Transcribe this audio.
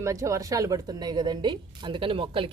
ఈ మధ్య వర్షాలు పడుతున్నాయి కదండి, అందుకని మొక్కలకి.